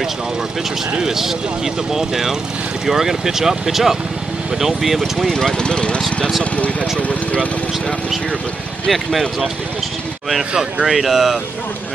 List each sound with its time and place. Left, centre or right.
1.0 s speech: centre
5.3 s speech: centre
5.9 s speech: centre
6.5 s speech: left
8.8 s speech: centre
10.5 s speech: centre
10.9 s speech: centre